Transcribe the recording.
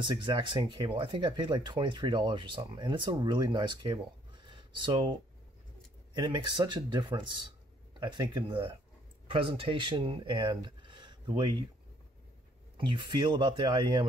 This exact same cable. I think I paid like $23 or something, and it's a really nice cable. So, and it makes such a difference, I think, in the presentation and the way you feel about the IEM.